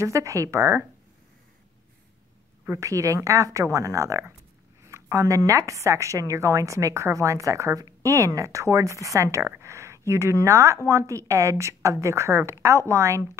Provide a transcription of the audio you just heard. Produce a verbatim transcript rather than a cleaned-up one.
Of the paper, repeating after one another. On the next section, you're going to make curved lines that curve in towards the center. You do not want the edge of the curved outline.